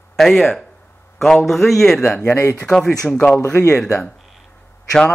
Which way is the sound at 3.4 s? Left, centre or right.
Left.